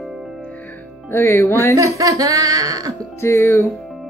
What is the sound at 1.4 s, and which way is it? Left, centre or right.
Speech, left.